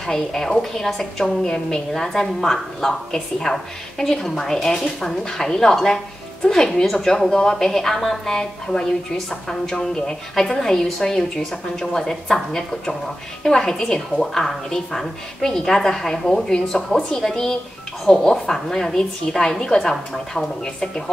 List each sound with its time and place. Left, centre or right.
0.0 s a woman's voice: centre